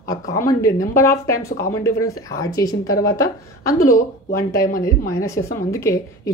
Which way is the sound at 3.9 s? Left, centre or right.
Left.